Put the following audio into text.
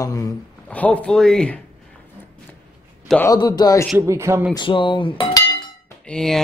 Hopefully the other die should be coming soon. And